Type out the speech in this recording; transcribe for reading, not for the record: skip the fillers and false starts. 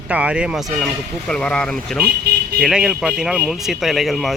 6 மாதத்தில் நமக்கு பூக்கள் வர ஆரம்பிச்சிடும். இலைகள் பார்த்தீங்கன்னா முள் சீத்தா இலைகள் மாதிரி.